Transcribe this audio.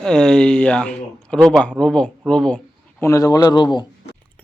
এই robo, robo, 15 বলে robo.